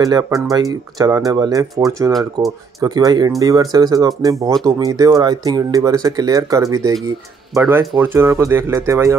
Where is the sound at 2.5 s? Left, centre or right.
Centre.